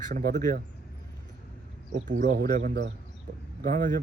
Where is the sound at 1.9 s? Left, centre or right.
Right.